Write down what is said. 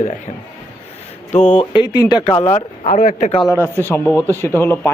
দেখেন তো এই তিনটা কালার, আরও একটা কালার আছে সম্ভবত, সেটা হলো।